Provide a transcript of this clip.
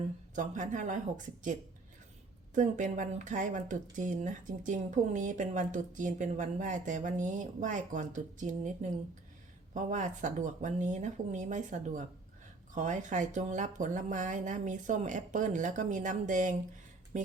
2567 ซึ่งเป็นวันคล้ายวันตรุษจีนนะ จริงๆ พรุ่งนี้เป็นวันตรุษจีนเป็นวันไหว้ แต่วันนี้ไหว้ก่อนตรุษจีนนิดนึง เพราะว่าสะดวกวันนี้นะ พรุ่งนี้ไม่สะดวก ขอให้ใครจงรับผลไม้นะ มีส้มแอปเปิลแล้วก็มีน้ำแดง มี